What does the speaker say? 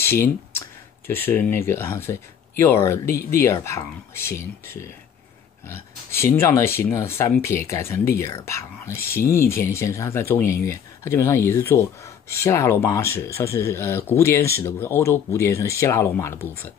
邢就是那个啊，是右耳立耳旁，邢是形状的形呢，三撇改成立耳旁。邢义田先生他在中研院，他基本上也是做希腊罗马史，算是古典史的部分，欧洲古典史、希腊罗马的部分。